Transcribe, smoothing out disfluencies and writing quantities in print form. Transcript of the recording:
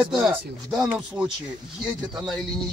Это в данном случае, едет она или не.